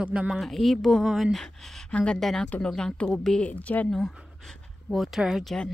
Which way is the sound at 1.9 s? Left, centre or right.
Left.